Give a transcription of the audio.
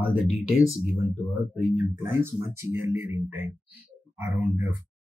All the details given to our premium clients much earlier in time, around